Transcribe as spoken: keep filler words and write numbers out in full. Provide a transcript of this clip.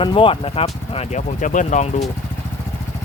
มันวอดนะครับอ่าเดี๋ยวผมจะเบิ้ลลองดู